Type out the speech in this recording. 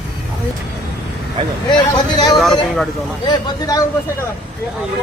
दारू पिऊन गाडी चालवतो.